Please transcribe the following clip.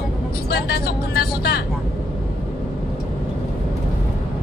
구간 단속 끝났수다.